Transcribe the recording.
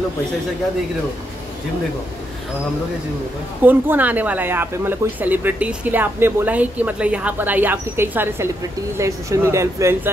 पैसा ऐसा क्या देख रहे हो, जिम देखो। और हम लोग जिम देखो। कौन कौन आने वाला है यहाँ पे? मतलब कोई सेलिब्रिटीज के लिए आपने बोला है कि मतलब यहाँ पर आइए, आपके कई सारे सेलिब्रिटीज है, social media influencer.